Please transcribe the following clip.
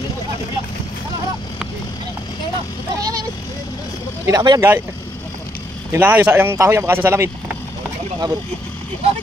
Pinamayag gay. Yung lahayo sa yung kahoy baka sa salamin. Abot.